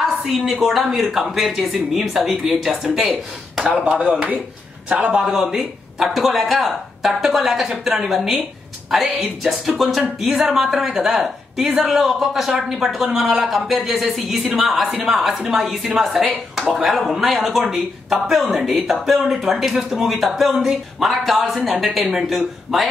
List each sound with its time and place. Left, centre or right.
0.0 s a woman's voice: centre
3.6 s a man's voice: right
5.2 s speech: centre
11.7 s a man's voice: right
12.0 s speech: centre